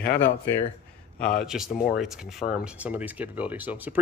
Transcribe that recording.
Have out there, just the more it's confirmed some of these capabilities. So it's a pretty